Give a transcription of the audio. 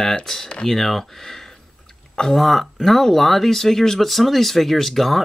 That, you know, not a lot of these figures, but some of these figures got